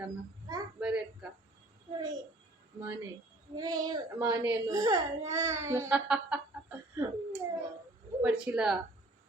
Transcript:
बरे आहेत का? म्हणे म्हणे पडशीला.